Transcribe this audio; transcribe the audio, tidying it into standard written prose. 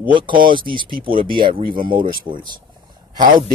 What caused these people to be at Riva Motorsports? How did